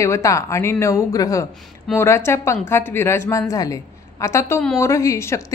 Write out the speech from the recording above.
देवता आणि नऊ ग्रह मोराच्या पंखात विराजमान झाले. आता तो मोरही शक्ती.